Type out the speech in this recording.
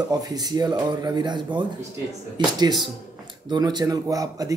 Official और रविराज बौद्ध stage show, दोनों चैनल को आप अधिक।